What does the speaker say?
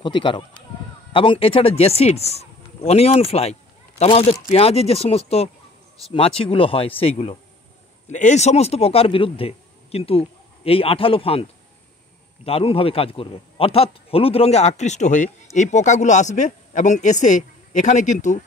ক্ষতিকারক। এবং এছাড়া jassids, onion fly, তার মধ্যে পেঁয়াজের যে সমস্ত মাছিগুলো হয় সেইগুলো, এই সমস্ত পোকার বিরুদ্ধে কিন্তু এই আঠালো ফাঁদ দারুণভাবে কাজ করবে। অর্থাৎ হলুদ রঙে আকৃষ্ট হয়ে এই পোকাগুলো আসবে এবং এসে এখানে কিন্তু